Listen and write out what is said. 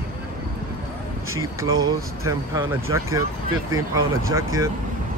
Cheap clothes, £10 a jacket, £15 a jacket.